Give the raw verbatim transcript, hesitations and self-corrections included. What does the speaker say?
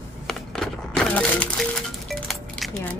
Malaki. Yan.